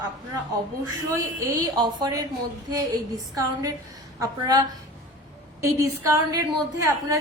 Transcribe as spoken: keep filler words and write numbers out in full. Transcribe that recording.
আপনারা অবশ্যই এই অফারের মধ্যে, এই ডিসকাউন্টের আপনারা এই ডিসকাউন্টের মধ্যে আপনারা।